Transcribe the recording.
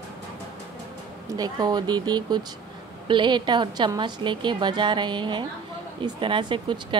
देखो दीदी कुछ प्लेट और चम्मच लेके बजा रहे हैं, इस तरह से कुछ।